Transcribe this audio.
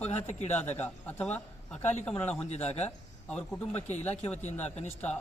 ಅಪಘಾತಕ್ಕೀಡಾದಾಗ ಅಥವಾ ಅಕಾಲಿಕ ಮರಣ ಹೊಂದಿದಾಗ ಅವರ ಕುಟುಂಬಕ್ಕೆ ಇಲಾಖೆ ವತಿಯಿಂದ ಕನಿಷ್ಠ.